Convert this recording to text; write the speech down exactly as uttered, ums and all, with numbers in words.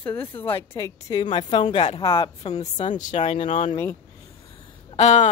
So this is like take two. My phone got hot from the sun shining on me. Um.